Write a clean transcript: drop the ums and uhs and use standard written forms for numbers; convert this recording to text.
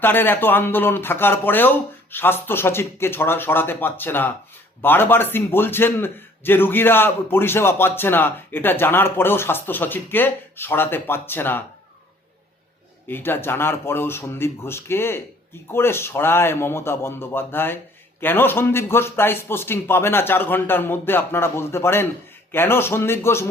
ডাক্তারের এত আন্দোলন থাকার পরেও স্বাস্থ্য সচিবকে সরাতে পারছে না। বারবার সিং বলছেন যে রুগীরা পরিষেবা পাচ্ছে না, এটা জানার পরেও স্বাস্থ্য সচিবকে সরাতে পারছে না। এইটা জানার পরেও সন্দীপ ঘোষকে কি করে সরায় মমতা বন্দ্যোপাধ্যায়? কেন সন্দীপ ঘোষ প্রাইস পোস্টিং পাবে না 4 ঘন্টার মধ্যে, আপনারা বলতে পারেন? কেন সন্দীপ ঘোষ?